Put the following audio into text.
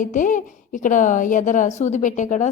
అయితే ఇక్కడ ఎదర సూది పెట్టే కాడ.